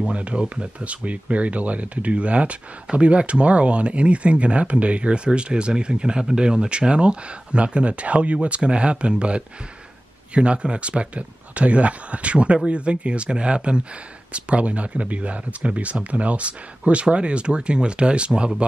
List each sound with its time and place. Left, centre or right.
0.1 s speech: right